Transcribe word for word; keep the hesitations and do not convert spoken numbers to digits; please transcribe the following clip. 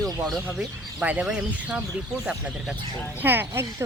ও বড় হবে। By the by, আমি সব রিপোর্ট আপনাদের কাছে করবো। হ্যাঁ, একদম।